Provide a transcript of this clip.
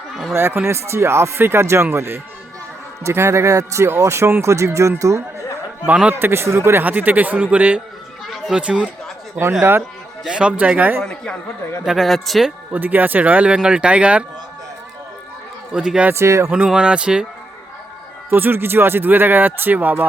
আমরা এখন এসেছি আফ্রিকার জঙ্গলে, যেখানে দেখা যাচ্ছে অসংখ্য জীবজন্তু, বানর থেকে শুরু করে হাতি থেকে শুরু করে প্রচুর গন্ডার সব জায়গায় দেখা যাচ্ছে। ওদিকে আছে রয়্যাল বেঙ্গল টাইগার, ওদিকে আছে হনুমান আছে, প্রচুর কিছু আছে দূরে দেখা যাচ্ছে। বাবা।